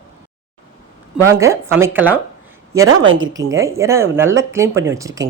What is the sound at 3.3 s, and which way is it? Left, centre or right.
Speech, centre.